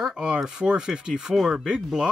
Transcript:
R454 big block.